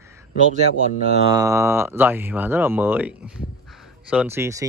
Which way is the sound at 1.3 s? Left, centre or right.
Centre.